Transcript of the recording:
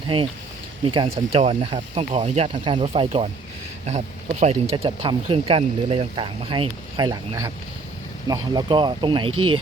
ให้ มีการสัญจรนะครับ ต้องขออนุญาตทางการรถไฟก่อน นะครับ รถไฟถึงจะจัดทำเครื่องกั้นหรืออะไรต่างๆ มาให้ภายหลังนะครับ เนาะแล้วก็ตรงไหนที่